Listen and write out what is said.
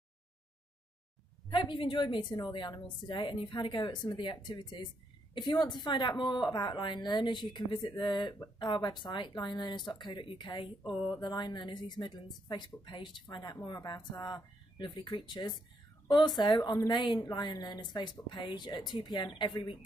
Hope you've enjoyed meeting all the animals today and you've had a go at some of the activities. If you want to find out more about Lion Learners, you can visit our website, lionlearners.co.uk, or the Lion Learners East Midlands Facebook page to find out more about our lovely creatures. Also, on the main Lion Learners Facebook page at 2 p.m. every weekday.